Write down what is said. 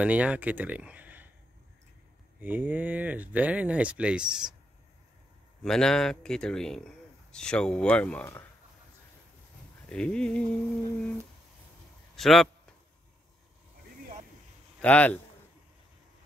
Mania Catering. Here is very nice place. Mana Catering. Shawarma. Sarap. Tal.